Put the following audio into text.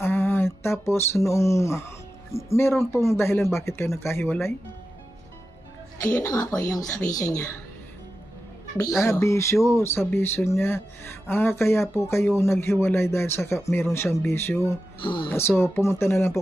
Tapos noong meron pong dahilan bakit kayo nagkahiwalay? Ayun na nga po yung sa bisyo niya. Bisyo. Ah, bisyo, sa bisyo niya. Ah, kaya po kayo naghiwalay dahil sa meron siyang bisyo. So pumunta na lang po.